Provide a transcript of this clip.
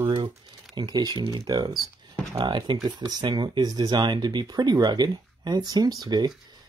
In case you need those. I think that this thing is designed to be pretty rugged, and it seems to be.